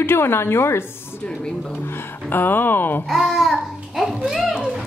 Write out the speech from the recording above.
You doing on yours? I'm doing a rainbow. Oh. It's me.